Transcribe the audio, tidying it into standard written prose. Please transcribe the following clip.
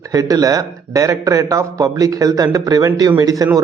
ஹெட்டில் Directorate of Public Health and Preventive Medicine ஒரு